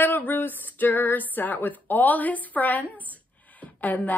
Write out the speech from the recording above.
Little rooster sat with all his friends, and